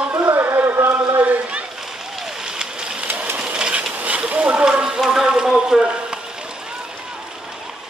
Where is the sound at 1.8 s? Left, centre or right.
Centre.